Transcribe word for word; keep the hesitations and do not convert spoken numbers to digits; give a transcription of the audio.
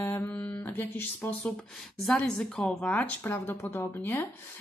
w jakiś sposób zaryzykować prawdopodobnie.